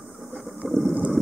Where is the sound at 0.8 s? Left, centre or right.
Right.